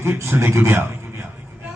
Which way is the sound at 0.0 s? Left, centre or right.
Right.